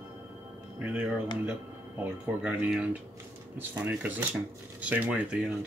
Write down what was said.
Here they are lined up. Oh, the poor guy in the end. It's funny because this one, same way at the end.